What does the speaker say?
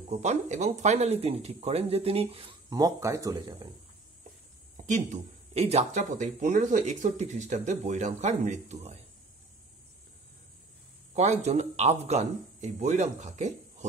পান এবং ফাইনালি তিনি ঠিক করেন যে তিনি মক্কায় চলে যাবেন। কিন্তু এই যাত্রাপথে 1561 খ্রিস্টাব্দে বৈরাম খাঁর মৃত্যু হয়। কয়েকজন আফগান এই বৈরাম খাঁকে